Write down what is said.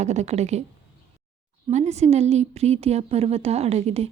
ಕಡೆಗೆ. ಮನಸ್ಸಿನಲ್ಲಿ ಪ್ರೀತಿಯ ಪರ್ವತ ಅಡಗಿದೆ.